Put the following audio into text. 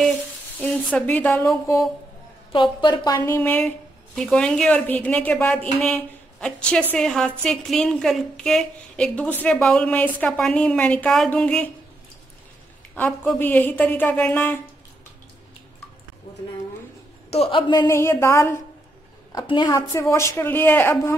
इन सभी दालों को प्रॉपर पानी में भिगोएंगे और भीगने के बाद इन्हें अच्छे से हाथ से क्लीन करके एक दूसरे बाउल में इसका पानी मैं निकाल दूंगी। आपको भी यही तरीका करना है। तो अब मैंने ये दाल अपने हाथ से वॉश कर लिया है। अब हम